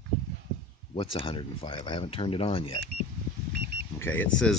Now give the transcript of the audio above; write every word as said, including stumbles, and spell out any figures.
What's a hundred and five? I haven't turned it on yet. Okay, it says